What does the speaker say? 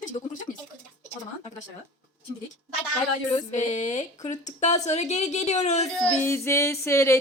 Şimdi okulu kuracak mıyız? Evet, kurutacağız. O zaman arkadaşlara şimdilik Bay bay. bay bay diyoruz. Ve kuruttuktan sonra geri geliyoruz. Bizi seyret.